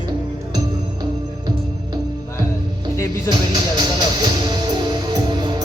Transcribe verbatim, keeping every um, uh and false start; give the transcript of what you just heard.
ব্যাস, এটা এপিসোড বেরিয়ে যাবে, চলো।